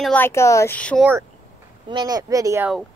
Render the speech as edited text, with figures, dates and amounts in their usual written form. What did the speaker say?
Like a short minute video.